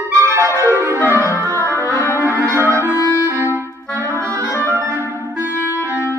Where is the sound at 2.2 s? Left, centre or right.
Right.